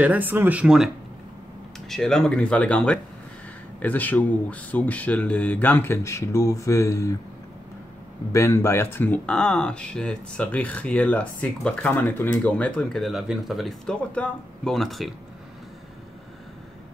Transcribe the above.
שאלה 28, שאלה מגניבה לגמרי, איזשהו סוג של גם כן שילוב בין בעיית תנועה שצריך יהיה להסיק בה כמה נתונים גיאומטריים כדי להבין אותה ולפתור אותה. בואו נתחיל.